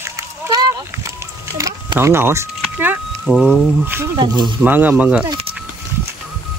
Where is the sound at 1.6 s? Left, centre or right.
Centre.